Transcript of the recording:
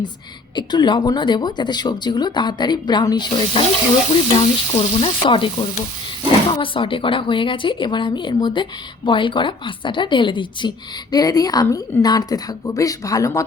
একটু লবণও দেবো যাতে সবজিগুলো তাড়াতাড়ি ব্রাউনিশ হয়ে যায়। আমি পুরোপুরি ব্রাউনিশ করবো না, সটে করব। দেখো আমার সটে করা হয়ে গেছে। এবার আমি এর মধ্যে বয়েল করা পাস্তাটা ঢেলে দিচ্ছি। ঢেলে দিয়ে আমি নাড়তে থাকবো বেশ ভালো মতো।